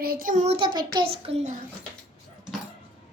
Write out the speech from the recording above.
ఇప్పుడైతే మూత పెట్టేసుకుందాం.